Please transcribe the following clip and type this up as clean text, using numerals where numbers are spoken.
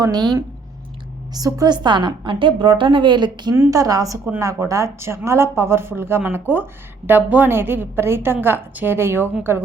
శుక్రస్థానం అంటే బ్రొటనవేలు కింద రాసుకున్నా కూడా చాలా పవర్ఫుల్గా మనకు డబ్బు అనేది విపరీతంగా చేరే యోగం కలుగుతుంది.